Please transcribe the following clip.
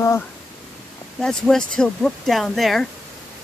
Well, that's West Hill Brook down there.